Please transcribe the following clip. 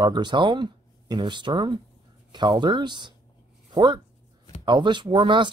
Frogger's Helm, Inner Storm, Kaldr's, Port, Elvish Warmaster.